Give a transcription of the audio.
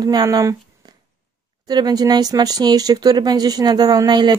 Odmianom, który będzie najsmaczniejszy, który będzie się nadawał najlepiej.